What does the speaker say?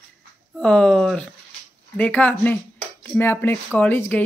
और देखा आपने कि मैं अपने कॉलेज गई।